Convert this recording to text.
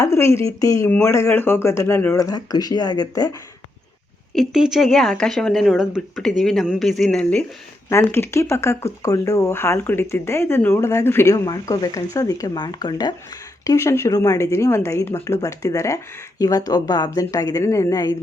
ಆದರೂ ಈ ರೀತಿ ಮೋಡಗಳು ಹೋಗೋದನ್ನು ನೋಡಿದಾಗ ಖುಷಿ ಆಗುತ್ತೆ. ಇತ್ತೀಚೆಗೆ ಆಕಾಶವನ್ನೇ ನೋಡೋದು ಬಿಟ್ಬಿಟ್ಟಿದ್ದೀವಿ ನಮ್ಮ ಬ್ಯುಸಿನಲ್ಲಿ. ನಾನು ಕಿಟಕಿ ಪಕ್ಕ ಕುತ್ಕೊಂಡು ಹಾಲು ಕುಡಿತಿದ್ದೆ. ಇದು ನೋಡಿದಾಗ ವಿಡಿಯೋ ಮಾಡ್ಕೋಬೇಕನ್ಸು, ಅದಕ್ಕೆ ಮಾಡಿಕೊಂಡೆ. ಟ್ಯೂಷನ್ ಶುರು ಮಾಡಿದ್ದೀನಿ. ಒಂದು 5 ಮಕ್ಕಳು ಬರ್ತಿದ್ದಾರೆ. ಇವತ್ತು ಒಬ್ಬ ಆಬ್ಸೆಂಟ್ ಆಗಿದ್ದಾನೆ, ನಿನ್ನೆ 5.